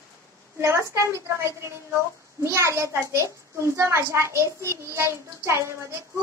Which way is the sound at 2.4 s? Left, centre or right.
Right.